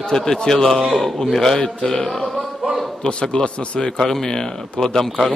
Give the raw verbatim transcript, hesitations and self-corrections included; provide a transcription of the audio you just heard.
Это тело умирает, то согласно своей карме, плодам кармы,